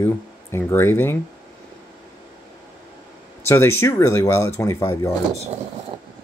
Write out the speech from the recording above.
Engraving. So they shoot really well at 25 yards.